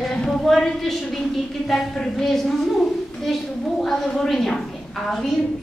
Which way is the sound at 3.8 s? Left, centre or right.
Centre.